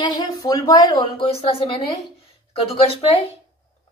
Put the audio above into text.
है full boil और उनको इस तरह से मैंने कद्दूकश पे।